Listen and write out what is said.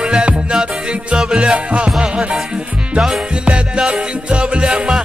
Let nothing trouble your heart. Don't you let nothing trouble your mind.